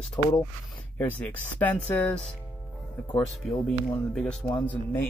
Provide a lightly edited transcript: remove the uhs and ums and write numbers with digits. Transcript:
Total. Here's the expenses. Of course, fuel being one of the biggest ones, and maintenance.